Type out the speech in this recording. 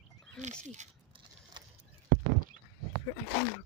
Let me see. I remember.